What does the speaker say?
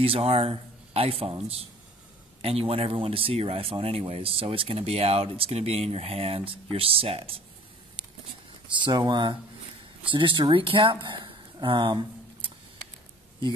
These are iPhones, and you want everyone to see your iPhone anyways, so it's going to be out, it's going to be in your hand, you're set. So just to recap, you